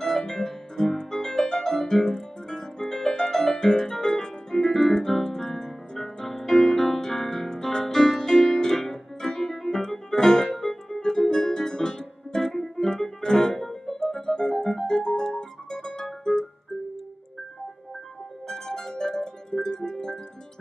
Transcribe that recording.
(no speech)